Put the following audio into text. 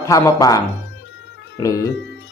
ท่ามะปราง หรือ